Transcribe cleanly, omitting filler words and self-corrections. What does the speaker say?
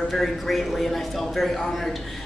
Very greatly, and I felt very honored.